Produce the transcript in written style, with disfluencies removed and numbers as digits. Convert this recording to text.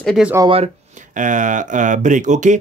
It is our brick. Okay.